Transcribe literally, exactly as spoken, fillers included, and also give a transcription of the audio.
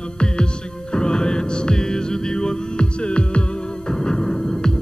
A piercing cry, it stays with you until.